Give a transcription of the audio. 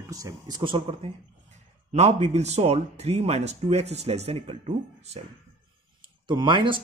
To 7। इसको solve करते हैं। Now we will solve 3 minus 2x is less than equal to 7। तो minus